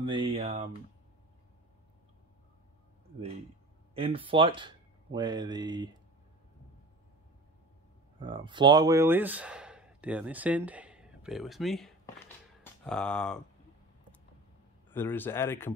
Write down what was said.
The end float where the flywheel is down this end, bear with me, there is an added